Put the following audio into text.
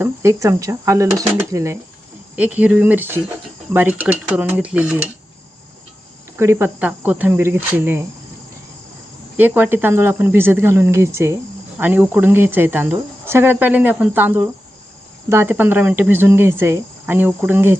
एक चमचा आलं लसूण घेतलेलं आहे. एक हिरवी मिरची बारीक कट करून घेतलेली आहे. कढीपत्ता, कोथिंबीर घेतलेली आहे. एक वाटी तांदूळ आपण भिजत घालून घ्यायचे आणि उकडून घ्यायचं आहे तांदूळ. सगळ्यात पहिल्यांदा आपण तांदूळ 10 ते 15 मिनटं भिजून घ्यायचं आहे आणि उकडून घ्यायचं.